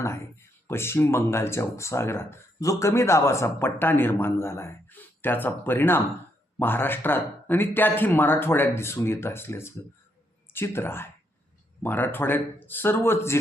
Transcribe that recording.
आहे. पश्चिम बंगालच्या उपसागरात जो कमी दाबाचा पट्टा निर्माण झाला आहे, त्याचा परिणाम महाराष्ट्रात आणि त्यातही मराठवाड्यात दिसून येत असल्याचं चित्र आहे. मराठवाड्यात सर्वच.